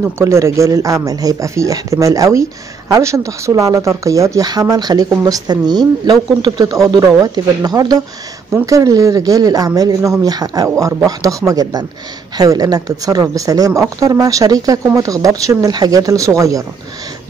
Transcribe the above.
وكل رجال الأعمال هيبقى فيه احتمال قوي علشان تحصلوا على ترقيات يا حمل، خليكم مستنيين. لو كنتوا بتتقاضوا رواتب النهارده ممكن لرجال الأعمال إنهم يحققوا أرباح ضخمة جدا. حاول إنك تتصرف بسلام أكتر مع شريكك وما تغضبش من الحاجات الصغيرة.